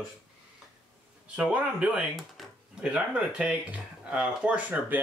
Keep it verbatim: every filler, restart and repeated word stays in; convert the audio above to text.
So what I'm doing is I'm going to take a Forstner bit.